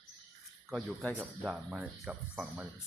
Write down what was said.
ก็อยู่ใกล้กับด่านมากับฝั่งมาเล